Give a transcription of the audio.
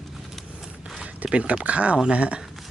จะเป็นกับข้าวนะฮะ